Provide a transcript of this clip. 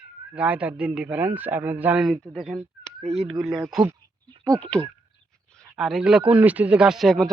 রাত আর দিন ডিফারেন্স। আপনারা জানেনই তো, দেখেন এই ইটগুলো খুব পুক্ত। আর এগুলা কোন মিস্ত্রিতে গাছছে একমাত্র।